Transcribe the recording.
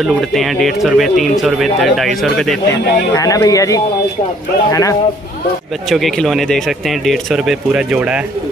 लूटते हैं, 150 रुपये, 300 रुपये, 250 रुपये देते हैं, है ना भैया जी, है ना। बच्चों के खिलौने देख सकते हैं, 150 रुपये पूरा जोड़ा है।